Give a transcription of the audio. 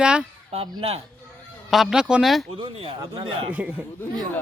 পাবনা। পাবনা কোনে?